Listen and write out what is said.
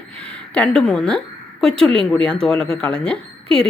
2-3 കൊച്ചുള്ളിയും കൂടി ഞാൻ തോലൊക്കെ കളഞ്ഞ് കീറി.